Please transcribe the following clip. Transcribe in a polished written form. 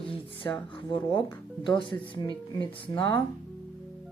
Боїться хвороб, досить міцна.